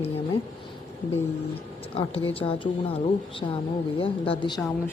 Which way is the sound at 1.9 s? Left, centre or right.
Left.